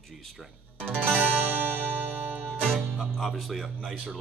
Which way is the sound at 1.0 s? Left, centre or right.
Right.